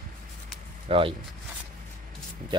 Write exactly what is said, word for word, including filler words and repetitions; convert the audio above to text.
Rồi.